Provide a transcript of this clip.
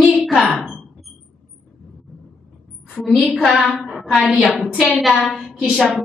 Funika, funika hali ya kutenda kisha.